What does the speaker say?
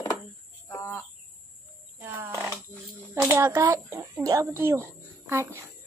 Tak lagi. Lagi agak dia apa dia?